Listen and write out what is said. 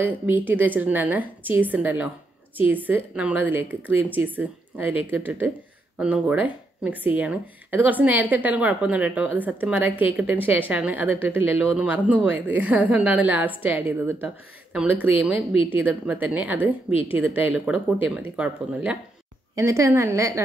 Beat ചെയ്ത് വെച്ചിട്ടുണ്ടായിരുന്ന cheese ഉണ്ടല്ലോ, cheese നമ്മളതിലേക്ക് cream cheese അതിലേക്ക് ഇട്ടിട്ട് ഒന്നും കൂടെ മിക്സ് ചെയ്യാണ്. അത് കുറച്ച് നേരത്തെ ഇട്ടാലും കുഴപ്പമൊന്നുമില്ല കേട്ടോ. അത് സത്യം പറയാൻ കേക്ക് ഇട്ടതിന് ശേഷമാണ് അത് ഇട്ടിട്ടില്ലല്ലോ എന്ന് മറന്നുപോയത്, അതുകൊണ്ടാണ് ലാസ്റ്റ് ആഡ് ചെയ്തത് കേട്ടോ. നമ്മൾ ക്രീം ബീറ്റ് ചെയ്തിടുമ്പോൾ തന്നെ അത് ബീറ്റ് ചെയ്തിട്ട് അതിൽ കൂടെ കൂട്ടിയാൽ മതി, കുഴപ്പമൊന്നുമില്ല. എന്നിട്ട് അത് നല്ല